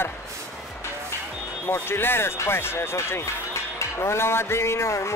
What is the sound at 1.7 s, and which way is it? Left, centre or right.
A man's voice, left.